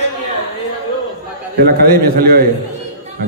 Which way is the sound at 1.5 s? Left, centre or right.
Right.